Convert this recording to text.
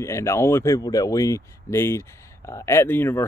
And the only people that we need at the University.